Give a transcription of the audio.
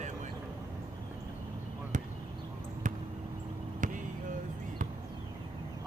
King.